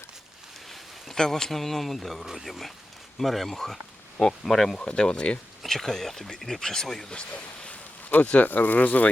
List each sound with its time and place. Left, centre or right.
0.7 s speech: centre
4.8 s speech: centre
5.6 s speech: centre
7.1 s speech: left